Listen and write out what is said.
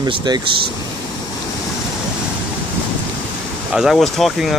Mistakes. As I was talking